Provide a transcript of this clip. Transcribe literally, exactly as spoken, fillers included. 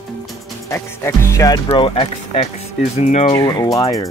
X X Chad Bro X X is no liar.